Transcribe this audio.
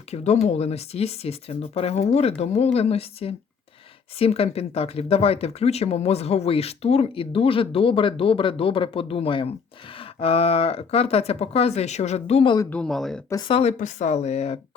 Домовленості, естественно. Переговори, домовленості. Сімка пентаклів. Давайте включимо мозговий штурм і дуже добре, добре, добре подумаємо. Карта ця показує, що вже думали, думали, писали, писали.